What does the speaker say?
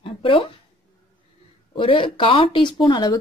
அப்புறம் ஒரு 1/4 டீஸ்பூன் அளவுக்கு.